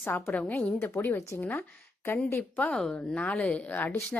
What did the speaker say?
சாப்பிட்றவங்க இந்த பொடி வச்சிங்கன்னா கண்டிப்பாக 4 அடிஷ்னல்.